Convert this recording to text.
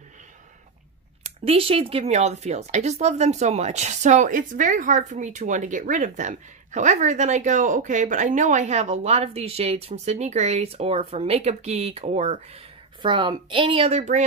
These shades give me all the feels. I just love them so much. So it's very hard for me to want to get rid of them. However, then I go, okay, but I know I have a lot of these shades from Sydney Grace or from Makeup Geek or from any other brand.